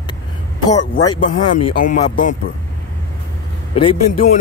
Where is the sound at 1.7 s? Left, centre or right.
Left.